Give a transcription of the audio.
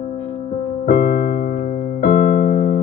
(no speech)